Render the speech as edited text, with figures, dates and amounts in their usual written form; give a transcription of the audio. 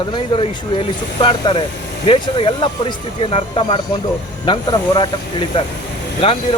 15ರ ಇಸ್ವಿಯಲ್ಲಿ ಸುತ್ತಾಡ್ತಾರೆ. ದೇಶದ ಎಲ್ಲ ಪರಿಸ್ಥಿತಿಯನ್ನು ಅರ್ಥ ಮಾಡಿಕೊಂಡು ನಂತರ ಹೋರಾಟಕ್ಕೆ ಇಳಿತಾರೆ. ಗಾಂಧಿರವರು.